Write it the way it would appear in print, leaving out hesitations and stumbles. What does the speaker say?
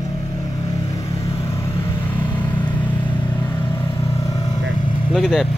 Look at that.